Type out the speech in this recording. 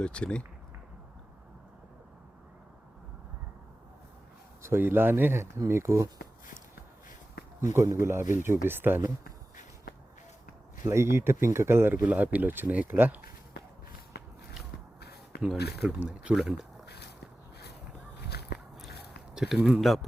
వచ్చినాయి. సో ఇలానే మీకు ఇంకొన్ని గులాబీలు చూపిస్తాను. Light pink colour గులాబీలు వచ్చినాయి ఇక్కడ. ఇంకోండి ఇక్కడ ఉన్నాయి చూడండి, చెట్టు నిండా.